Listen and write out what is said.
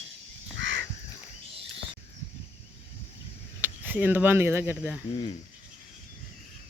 ఎంత బాగుంది కదా గడ్డ.